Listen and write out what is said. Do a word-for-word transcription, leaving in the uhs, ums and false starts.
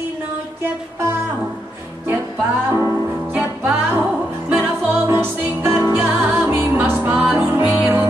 Και πάω, και πάω, και πάω με ένα φόβο στην καρδιά, μη μας πάρουν.